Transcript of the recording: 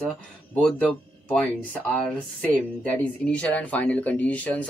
Both the points are same, that is initial and final conditions.